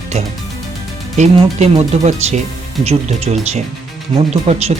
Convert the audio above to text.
এই মুহূর্তে মধ্যপ্রাচ্যে যুদ্ধ চলছে। মধ্যপ্রাচ্য।